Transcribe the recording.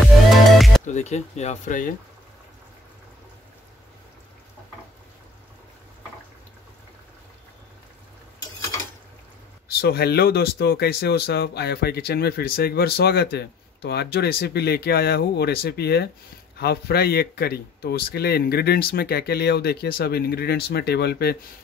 तो देखिए ये हाफ फ्राई है। सो हेलो दोस्तों, कैसे हो सब। IFI kitchen में फिर से एक बार स्वागत है। तो आज जो रेसिपी लेके आया हूँ वो रेसिपी है half fry egg curry. तो उसके लिए इंग्रेडिएंट्स में क्या क्या लिया हूँ देखिए, सब इंग्रेडिएंट्स में टेबल पे।